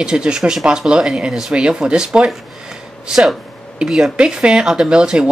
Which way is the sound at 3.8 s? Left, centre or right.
Centre.